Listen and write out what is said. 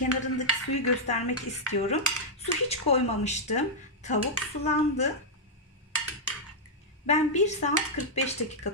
Kenarındaki suyu göstermek istiyorum. Su hiç koymamıştım. Tavuk sulandı. Ben 1 saat 45 dakika.